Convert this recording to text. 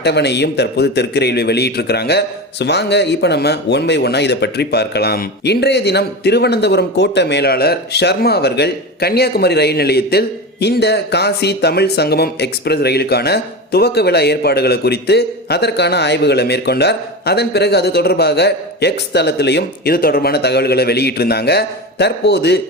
அட்டவணையும் தற்போது தெற்கு ரயில்வே வெளியிட்டிருக்கிறாங்க. ஸோ வாங்க இப்போ நம்ம ஒன் பை ஒன்னா இதை பற்றி பார்க்கலாம். இன்றைய தினம் திருவனந்தபுரம் கோட்ட மேலாளர் சர்மா அவர்கள் கன்னியாகுமரி ரயில் நிலையத்தில் இந்த காசி தமிழ் சங்கமம் எக்ஸ்பிரஸ் ரயிலுக்கான துவக்க விழா ஏற்பாடுகளை குறித்து அதற்கான ஆய்வுகளை மேற்கொண்டார். அதன் பிறகு அது தொடர்பாக எக்ஸ் தளத்திலையும் இது தொடர்பான தகவல்களை வெளியிட்டிருந்தாங்க. தற்போது